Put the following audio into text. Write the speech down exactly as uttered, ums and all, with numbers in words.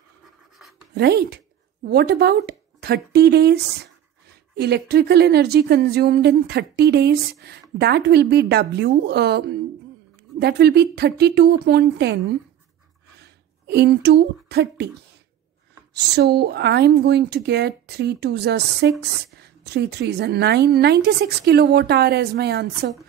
Right? What about thirty days? Electrical energy consumed in thirty days, that will be W, uh, that will be thirty-two upon ten into thirty. So I'm going to get three twos are six, three threes are nine, ninety-six kilowatt hour as my answer.